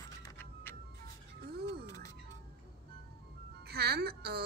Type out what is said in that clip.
Ooh. Come.